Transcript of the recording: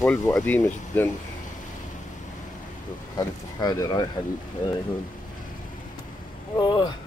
فولفو قديمة جدا، شوف حالتها حالة رايحة هاي هون.